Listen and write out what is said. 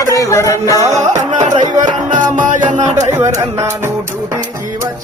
Driver అన్నా. అన్న driver అన్నా, మాయన్న డ్రైవర్ అన్నా, నువ్వు డ్యూటీకి.